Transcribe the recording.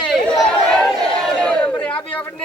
Number 51.